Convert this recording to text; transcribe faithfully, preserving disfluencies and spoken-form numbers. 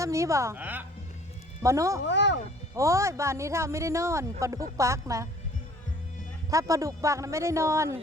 ำนี้บ่ บ่โน โอ้ยบ้านนี้ถ้าไม่ได้นอนปลาดุกปักนะ ถ้าปลาดุกปักนะไม่ได้นอน